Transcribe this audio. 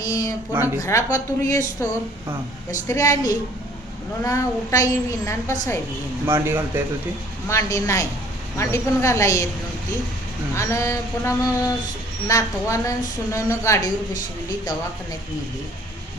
आणि पुन्हा मांडी. घरापातूर येस तो कशी तरी आली म्हणून उठाई येईना आणि बसाय बी येईना. मांडी घालता येत होती? मांडी नाही, मांडी पण घालाय येत नव्हती. आणि पुन्हा मग नातवानं सुनानं गाडीवर बसवली, दवाखान्यात नेली.